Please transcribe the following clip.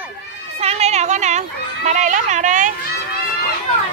Sang đây nào con nào. Bà này lớp nào đây?